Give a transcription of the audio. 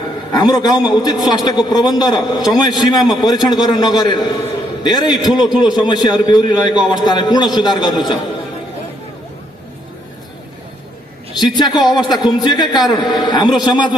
हाम्रो गाउँमा उचित स्वास्थ्यको प्रबन्ध र समय सीमामा परीक्षण गर्न नगरेर धेरै ठूलो ठूलो समस्याहरू बेहोरिरहेको अवस्थालाई पूर्ण सुधार गर्नु छ। शिक्षाको अवस्था खुम्चिएकै कारण हाम्रो समाजमा।